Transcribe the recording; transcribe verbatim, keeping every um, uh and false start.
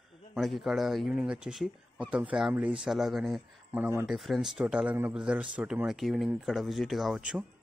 మనకి ఇక్కడ ఈవినింగ్ వచ్చేసి మొత్తం ఫ్యామిలీస్, అలాగనే మనం అంటే ఫ్రెండ్స్ తోటి, అలాగనే బ్రదర్స్ తోటి మనకి ఈవినింగ్ ఇక్కడ విజిట్ కావచ్చు.